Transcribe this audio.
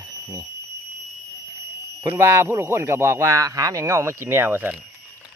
นี่ เพิ่นว่าผู้ลางคนก็บอกว่าหาแมงเง่ามากินแนวว่าซั่น